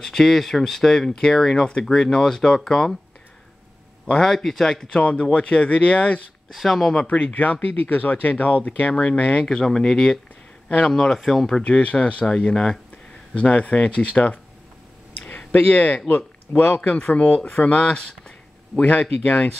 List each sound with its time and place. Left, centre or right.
0.0 s speech: centre
4.1 s speech: centre
5.3 s speech: left
6.5 s speech: centre
7.0 s speech: left
9.5 s speech: centre
11.6 s speech: left
15.1 s a sound: left
16.1 s speech: left
17.7 s speech: left